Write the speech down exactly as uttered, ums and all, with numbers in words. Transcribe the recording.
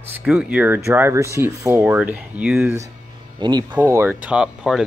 Scoot your driver's seat forward, use any pull or top part of